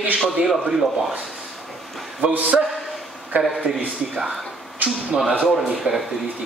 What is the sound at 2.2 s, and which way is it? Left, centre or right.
Speech, right.